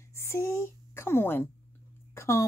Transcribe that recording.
See? Come on. Come.